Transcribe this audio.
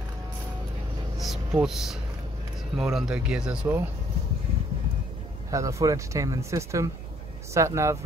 Sports mode on the gears as well. Has a full entertainment system, sat nav,